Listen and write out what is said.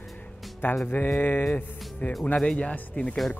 Tal vez una de ellas tiene que ver